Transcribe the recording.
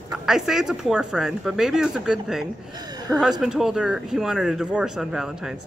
I say it's a poor friend, but maybe it was a good thing. Her husband told her he wanted a divorce on Valentine's